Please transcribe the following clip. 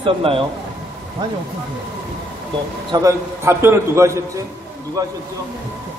있었나요? 아니, 없었어요. 뭐 잠깐 답변을 누가 하셨지? 누가 하셨죠?